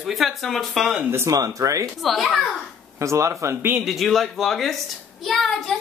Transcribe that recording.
We've had so much fun this month, right? It was a lot of fun. It was a lot of fun. Bean, did you like Vlogust? Yeah, just